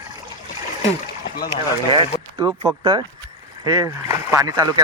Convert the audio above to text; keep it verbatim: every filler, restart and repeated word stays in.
हे बघ, हे ट्यूब फक्त हे पाणी चालू केलं.